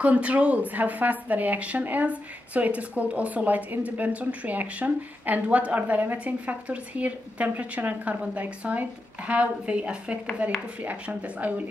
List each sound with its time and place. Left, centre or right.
0.0 s speech: right